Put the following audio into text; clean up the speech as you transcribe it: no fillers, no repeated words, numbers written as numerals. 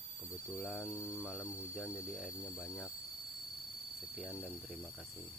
Kebetulan malam hujan jadi airnya banyak. Sekian dan terima kasih.